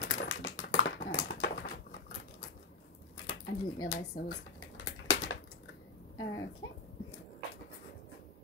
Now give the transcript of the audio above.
Alright. I didn't realize there was... Okay.